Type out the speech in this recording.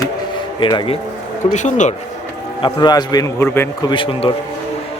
এর আগে। খুবই সুন্দর, আপনারা আসবেন, ঘুরবেন, খুবই সুন্দর।